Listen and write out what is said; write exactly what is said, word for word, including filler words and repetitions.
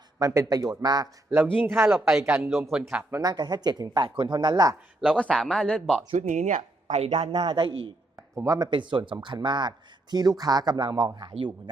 มันเป็นประโยชน์มาก แล้วยิ่งถ้าเราไปกันรวมคนขับเรานั่งกันแค่เจ็ดถึงแปด คนเท่านั้นล่ะ เราก็สามารถเลื่อนเบาะชุดนี้เนี่ยไปด้านหน้าได้อีก ผมว่ามันเป็นส่วนสำคัญมากที่ลูกค้ากำลังมองหาอยู่